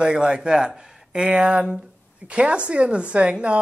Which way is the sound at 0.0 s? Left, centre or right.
Centre.